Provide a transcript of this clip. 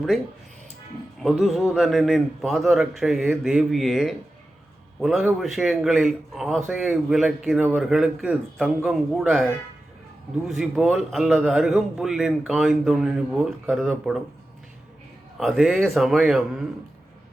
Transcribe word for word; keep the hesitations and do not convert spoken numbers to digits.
எப்படி மதுசூதனனின் பாதரட்சையே தேவியே, உலக விஷயங்களில் ஆசையை விலக்கினவர்களுக்கு தங்கம் கூட தூசி போல் அல்லது அருகம்புல்லின் காய்ந்துணி போல் கருதப்படும். அதே சமயம்.